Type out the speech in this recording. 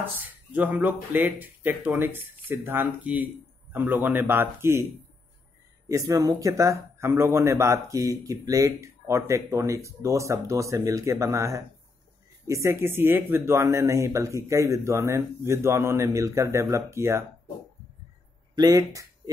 आज जो हम लोग प्लेट टेक्टोनिक्स सिद्धांत की हम लोगों ने बात की, इसमें मुख्यतः हम लोगों ने बात की कि प्लेट और टेक्टोनिक्स दो शब्दों से मिलके बना है। इसे किसी एक विद्वान ने नहीं बल्कि कई विद्वानों ने मिलकर डेवलप किया। प्लेट।